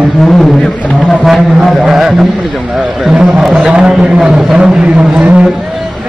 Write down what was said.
நம்ம பாருங்கன்னா மற்ற மாவட்டங்கள் அதை செலவு செய்யும் போது.